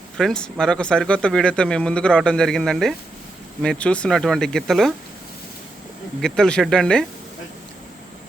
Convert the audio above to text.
Friends, మరొక సరికొత్త వీడియోతో మేము ముందుకు రావడం జరిగిందండి. మీరు చూస్తున్నటువంటి గిత్తలు షెడ్ అండి.